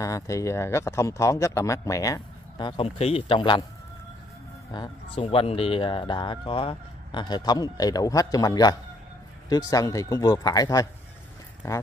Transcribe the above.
Thì rất là thông thoáng, rất là mát mẻ. Đó, không khí trong lành. Đó, xung quanh thì đã có hệ thống đầy đủ hết cho mình rồi. Trước sân thì cũng vừa phải thôi. Đó.